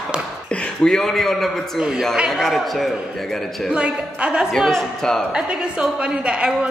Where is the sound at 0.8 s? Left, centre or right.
Centre.